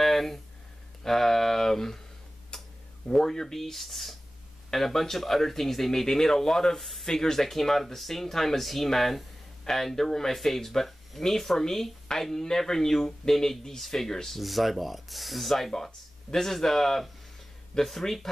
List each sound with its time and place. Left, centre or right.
0.0 s a sound: centre
1.0 s speech: centre
2.5 s tick-tock: centre
3.1 s speech: centre
6.8 s speech: centre
7.1 s speech: centre